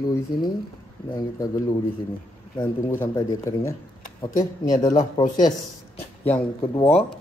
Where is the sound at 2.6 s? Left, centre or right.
Centre.